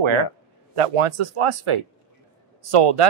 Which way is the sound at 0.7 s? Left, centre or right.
Right.